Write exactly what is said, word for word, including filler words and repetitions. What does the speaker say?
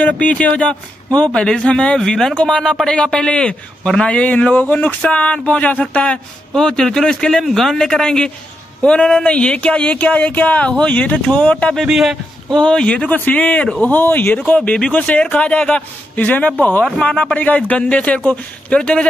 चलो पीछे हो जाओ। वो पहले से हमें विलन को मारना पड़ेगा पहले, वरना ये इन लोगों को नुकसान पहुंचा सकता है। ओ चलो चलो इसके लिए हम गन लेकर आएंगे। ओ no no no, ये क्या ये क्या ये क्या? ओहो ये तो छोटा बेबी है। ओहो ये देखो शेर, ओहो ये देखो बेबी को शेर खा जाएगा, इसे हमें बहुत मारना पड़ेगा इस गंदे शेर को। चलो चलो।